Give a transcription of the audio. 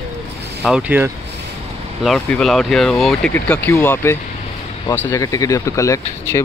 Out here, lot of people out here. वो ticket का Q वहाँ पे, वहाँ से जाकर ticket you have to collect. 6।